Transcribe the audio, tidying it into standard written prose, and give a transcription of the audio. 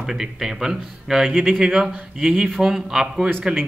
पे देखते हैं अपन। ये देखिएगा, यही फॉर्म आपको इसका लिंक।